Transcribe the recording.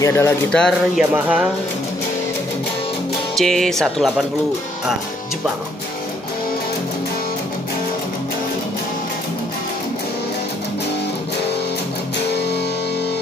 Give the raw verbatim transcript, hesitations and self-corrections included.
Ini adalah gitar Yamaha C seratus delapan puluh A Jepang.